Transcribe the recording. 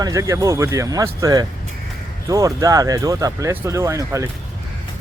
જગ્યા બહુ બધી છે, મસ્ત છે, જોરદાર છે. જોતા પ્લેસ તો જોવા એનું ખાલી.